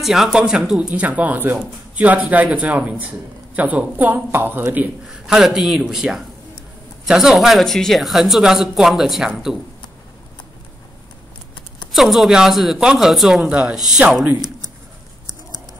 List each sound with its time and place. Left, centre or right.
0.0 s a man's voice: centre; by 4.8 s right
5.0 s a man's voice: centre
11.9 s speech: centre